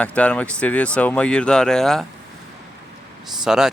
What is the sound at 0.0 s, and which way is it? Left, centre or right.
Speech, centre.